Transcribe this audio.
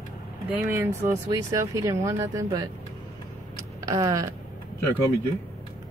Damien's little sweet self, he didn't want nothing, but You trying to call me gay?